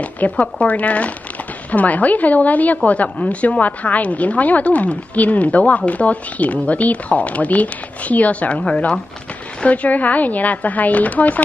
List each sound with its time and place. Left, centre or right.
0.0 s a woman's voice: left